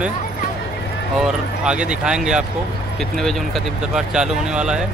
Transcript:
और आगे दिखाएंगे आपको कितने बजे उनका दिव्य दरबार चालू होने वाला है।